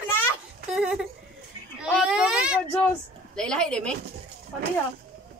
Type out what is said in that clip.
Oh, tubig o juice. Lahi-lahi di me. Pareha.